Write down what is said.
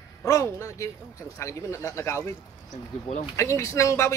Wrong. Oh, sangsang yun, nagawid. Ang English ng baboy.